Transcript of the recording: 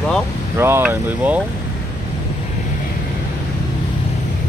4. Rồi 14.